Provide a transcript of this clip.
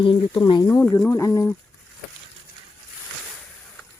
เห็นอยู่ตรงไหนนู่นอยู่นู่นอันนึง